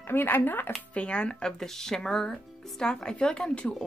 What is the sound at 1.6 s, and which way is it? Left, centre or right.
Speech, centre.